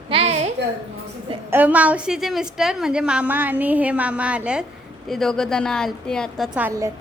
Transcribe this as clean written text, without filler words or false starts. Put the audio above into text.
काय? मावशीचे मिस्टर म्हणजे मामा आणि हे मामा आल्यात. ते दोघं जण आलते, आता चाललेत.